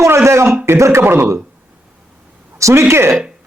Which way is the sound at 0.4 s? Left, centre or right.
Right.